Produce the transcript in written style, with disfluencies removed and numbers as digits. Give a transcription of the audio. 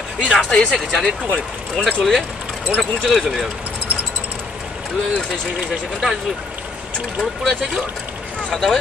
এই রাস্তায় এসে গেছে, আর একটুখানি ওখানটা চলে যায়, ওখানটা পৌঁছে গেলে চলে যাবে। সেখানটা প্রচুর বরফ পড়ে আছে, সাদা হয়ে।